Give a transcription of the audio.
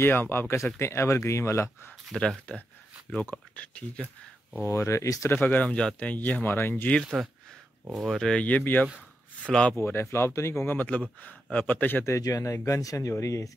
ये आप कह सकते हैं एवरग्रीन वाला दरख्त है लोकाट, ठीक है। और इस तरफ अगर हम जाते हैं, ये हमारा इंजीर था और ये भी अब फ्लॉप हो रहा है। फ्लॉप तो नहीं कहूँगा, मतलब पत्ते शत्ते जो है ना गन शन हो रही है।